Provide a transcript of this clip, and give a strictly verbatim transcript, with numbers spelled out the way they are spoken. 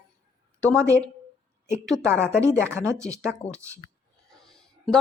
তোমাদের একটু তাড়াতাড়ি দেখানোর চেষ্টা করছি।